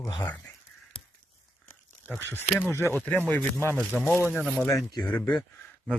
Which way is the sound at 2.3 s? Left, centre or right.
Left.